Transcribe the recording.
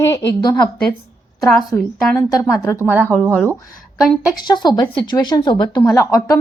हे 1-2 हप्तेच त्रास होईल, त्यानंतर मात्र तुम्हाला हळूहळू कंटेक्स्टच्या सोबत, सिच्युएशनसोबत तुम्हाला.